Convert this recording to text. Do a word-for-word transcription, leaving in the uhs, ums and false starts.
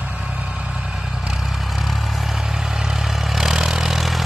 (no speech)